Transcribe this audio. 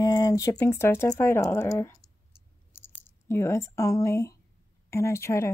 And shipping starts at $5, US only. And I try to